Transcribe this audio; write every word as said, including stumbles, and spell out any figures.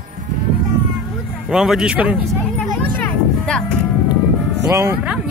Вам водичку? Да. Вам...